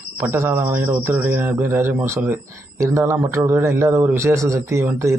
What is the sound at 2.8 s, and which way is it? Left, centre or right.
A man's voice, right.